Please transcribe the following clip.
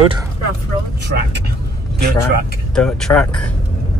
Rough road. Track. Dirt track. Dirt track.